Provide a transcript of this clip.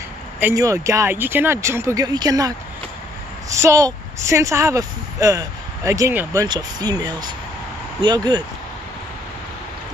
And you're a guy, you cannot jump a girl, you cannot. So, since I have a gang, a bunch of females, we are good.